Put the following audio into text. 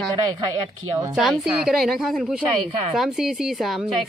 ก็ได้ค่ะแอดเขียว 34ก็ได้นะคะท่านผู้ชม ใช่ค่ะ 3443 ใช่